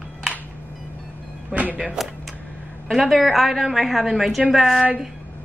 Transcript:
What are you gonna do? Another item I have in my gym bag.